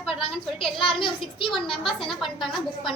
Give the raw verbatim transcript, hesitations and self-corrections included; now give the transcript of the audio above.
படுறாங்கன்னு சொல்லிட்டு எல்லாருமே ஒரு sixty one members என்ன பண்ணிட்டாங்கன்னா புக்.